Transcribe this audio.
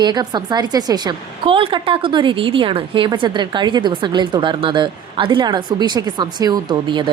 വേഗം സംസാരിച്ച ശേഷം കോൾ കട്ടാക്കുന്ന ഒരു രീതിയാണ് ഹേമചന്ദ്രൻ കഴിഞ്ഞ ദിവസങ്ങളിൽ തുടർന്നത്. അതിലാണ് സുബീഷയ്ക്ക് സംശയവും തോന്നിയത്.